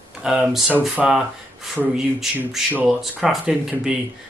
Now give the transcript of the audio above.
so far through YouTube Shorts. Crafting can be